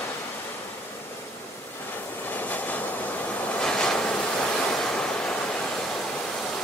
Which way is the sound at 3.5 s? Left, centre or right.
Centre.